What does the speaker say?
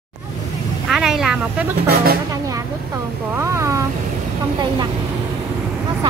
Ở đây là một cái bức tường đó cả nhà, bức tường của công ty nè. Nó.